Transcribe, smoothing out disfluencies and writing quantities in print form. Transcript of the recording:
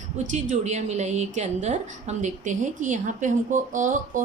उचित जोड़ियां मिलाइए के अंदर हम देखते हैं कि यहाँ पे हमको अ और।